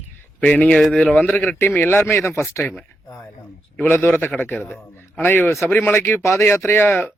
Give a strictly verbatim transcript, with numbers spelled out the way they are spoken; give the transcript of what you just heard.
இப்போ நீங்கள் இதில் வந்திருக்கிற டீம் எல்லாருமே இதான் ஃபர்ஸ்ட் டைம் ஆ, எல்லாம். இவ்வளோ தூரத்தை கடக்கிறது. ஆனால் சபரிமலைக்கு பாத யாத்திரையாக.